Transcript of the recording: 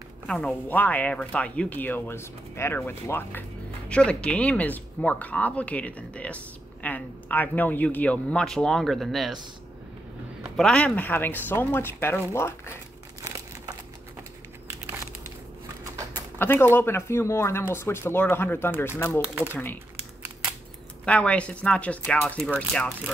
I don't know why I ever thought Yu-Gi-Oh! Was better with luck. Sure, the game is more complicated than this, and I've known Yu-Gi-Oh! Much longer than this, but I am having so much better luck. I think I'll open a few more and then we'll switch to Lord of 100 Thunders and then we'll alternate. That way, it's not just Galaxy Burst, Galaxy Burst.